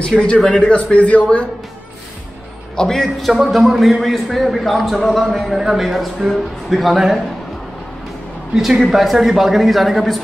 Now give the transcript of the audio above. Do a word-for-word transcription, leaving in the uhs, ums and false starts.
इसके नीचे वैनिटी का स्पेस दिया हुआ है। अभी ये चमक धमक नहीं हुई इस पर, अभी काम चल रहा था, नहीं मैंने कहा नहीं यार इस पर दिखाना है। पीछे की बैक साइड की बालकनी की जाने का भी।